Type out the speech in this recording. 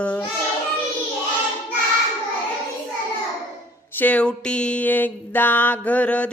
शेवटी एकदा घर.